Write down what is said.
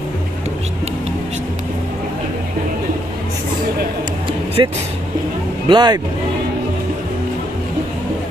Sit. Bleib.